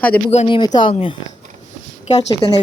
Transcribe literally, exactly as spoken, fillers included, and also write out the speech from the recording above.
Hadi bu ganimeti almıyor. Gerçekten ev.